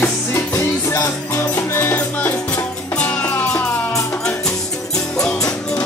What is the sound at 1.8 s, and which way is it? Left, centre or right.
Music, left.